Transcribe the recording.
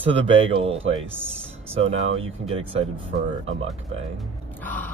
To the bagel place. So now you can get excited for a mukbang.